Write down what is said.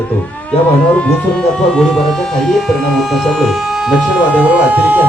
येतो. या वाहनावर भूसुरुंग अथवा गोळीबाराचा काही एक परिणाम होत नसल्यामुळे नक्षलवाद्यावर अतिरेकी.